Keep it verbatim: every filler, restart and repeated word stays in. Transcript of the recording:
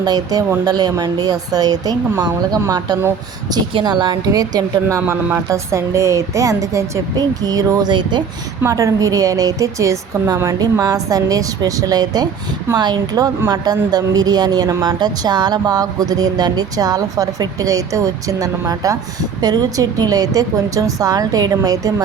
అయితే ఉండలేమండి అసలు అయితే. ఇంకా మామూలుగా మటను, చికెన్ అలాంటివి తింటున్నాం అన్నమాట సండే అయితే. అందుకని చెప్పి ఇంక ఈ రోజు అయితే మటన్ బిర్యానీ అయితే చేసుకున్నామండి. మా సండే స్పెషల్ అయితే మా ఇంట్లో మటన్ దమ్ బిర్యానీ అనమాట. చాలా బాగా కుదిరిందండి, చాలా పర్ఫెక్ట్గా అయితే వచ్చిందనమాట. పెరుగు చట్నీలో అయితే కొంచెం సాల్ట్ వేయడం అయితే.